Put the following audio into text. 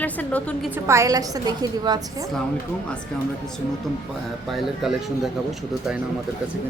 নতুন কিছু পায়েল আসছে, দেখিয়ে দিব আজকে। আসসালামু আলাইকুম। আজকে আমরা কিছু নতুন পায়েলের কালেকশন দেখাবো। শুধু তাই না, আমাদের কাছে।